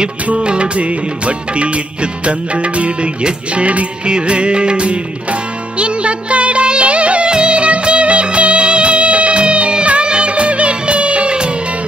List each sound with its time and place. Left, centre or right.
0.4 s music: right
0.7 s music of bollywood: right
2.2 s music: right
4.1 s music: right
5.8 s music of bollywood: right